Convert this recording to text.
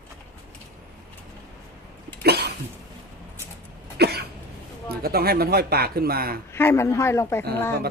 มันก็ต้องให้มันห้อยปากขึ้นมา ให้มันห้อยลงไปข้างล่าง เออ